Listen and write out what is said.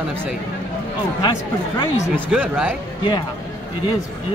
Of Satan. Oh, that's pretty crazy. It's good, right? Yeah, it is. It